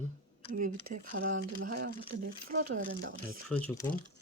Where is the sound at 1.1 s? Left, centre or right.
Right.